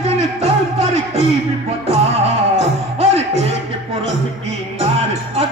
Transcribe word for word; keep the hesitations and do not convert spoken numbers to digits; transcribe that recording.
दो तरकीब बता, और एक पुरुष की नार।